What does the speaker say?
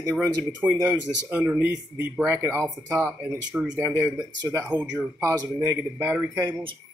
That runs in between those, that's underneath the bracket off the top, and it screws down there, so that holds your positive and negative battery cables.